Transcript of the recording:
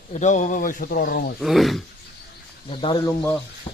এটাও হবে ভাই 17-18 মাস। এটা দাড়ি লম্বা।